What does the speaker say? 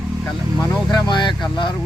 മനോഹരമായ കല്ലാർ.